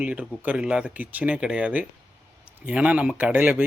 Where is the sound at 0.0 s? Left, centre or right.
Right.